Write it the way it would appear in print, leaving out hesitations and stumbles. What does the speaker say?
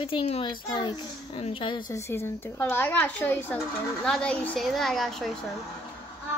Everything was like in Treasure to season 3. Hold on, I gotta show you something. Now that you say that, I gotta show you something.